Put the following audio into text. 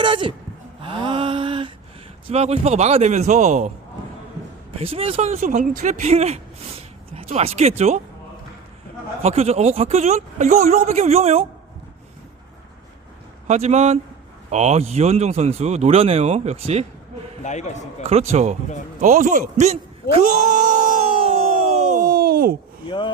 때려야지. 아, 하지만 골키퍼가 막아내면서 배수민 선수 방금 트래핑을 좀 아쉽게 했죠. 곽효준, 곽효준? 아, 이거 이런 거 뺏기면 위험해요. 하지만 이현종 선수 노련해요, 역시. 나이가 있으니까. 그렇죠. 좋아요. 민! 그오!